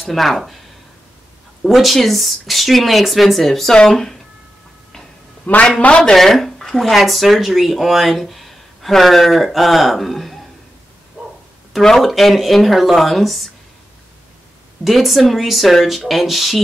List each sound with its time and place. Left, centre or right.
0.0 s speech: centre
1.6 s speech: centre
5.5 s speech: left
6.1 s speech: centre
11.2 s bow-wow: centre
11.8 s speech: centre
14.9 s speech: centre